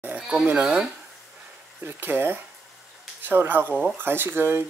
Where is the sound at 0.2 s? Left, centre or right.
Centre.